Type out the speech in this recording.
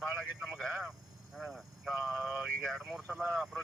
ಭಾಳ ಆಗೈತಿ ನಮಗ. ಈಗ 2-3 ಸಲ ಅಪ್ರೋಚ್.